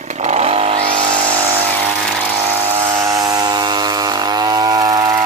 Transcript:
(no speech)